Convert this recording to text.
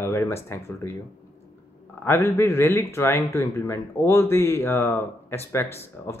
Very much thankful to you. I will be really trying to implement all the aspects of